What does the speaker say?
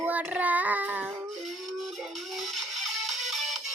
วดร้าว